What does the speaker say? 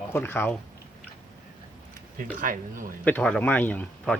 คนขาว กินไข่หน่วย ไปถอดออกมาอีหยังถอด